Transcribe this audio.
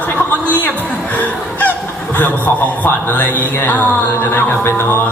ใช้คำว่างีบ เผื่อขอของขวัญอะไรอย่างงี้ไง อ๋อ จะได้กลับไปนอน